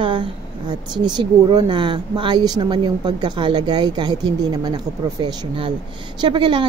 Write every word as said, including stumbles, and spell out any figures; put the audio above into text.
At sinisiguro na maayos naman yung pagkakalagay kahit hindi naman ako professional. Siyempre kailangan